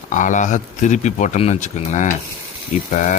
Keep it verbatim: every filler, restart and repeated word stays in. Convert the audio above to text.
அழகாக திருப்பி போட்டோம்னு வச்சுக்கோங்களேன். இப்போ.